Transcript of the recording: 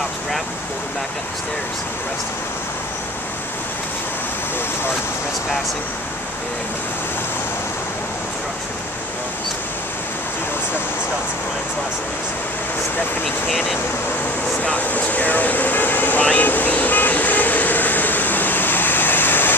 Cops grabbed them, pulled them back up the stairs and arrested them. They were charged with trespassing and obstruction of officer. Do you know Stephanie Scott's and Ryan's last names? Stephanie Cannon, Scott Fitzgerald, Ryan B.